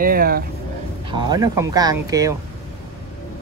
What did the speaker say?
Hở nó không có ăn keo.